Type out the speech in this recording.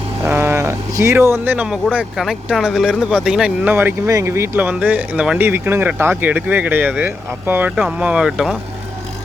Hero வந்து நம்ம கூட கனெக்ட் ஆனதுலேருந்து பார்த்தீங்கன்னா இன்ன வரைக்குமே எங்கள் வீட்டில் வந்து இந்த வண்டியை விற்கணுங்கிற டாக் எடுக்கவே கிடையாது. அப்பாவாகட்டும் அம்மாவாகட்டும்.